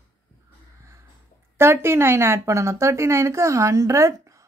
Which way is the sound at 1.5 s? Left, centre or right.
Right.